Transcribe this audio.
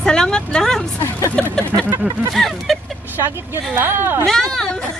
Salamat, loves. Syagit yun, love. Loves!